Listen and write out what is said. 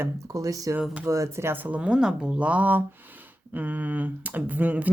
Колись в царя Соломона була в